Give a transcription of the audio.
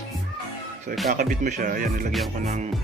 So ikakabit mo siya, ayan, nilagyan ko ng